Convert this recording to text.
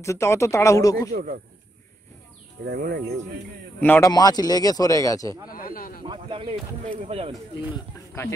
অত তাড়াহুড়ো না, ওটা মাছ লেগে সরে গেছে।